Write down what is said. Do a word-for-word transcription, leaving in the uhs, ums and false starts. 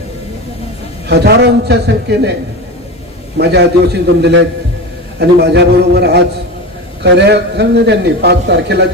हजारोंच्या संख्येने माझ्या आदिवासी जमलेले आहेत आणि माझ्याबरोबर आज खऱ्या अर्थाने त्यांनी पाच तारखेला.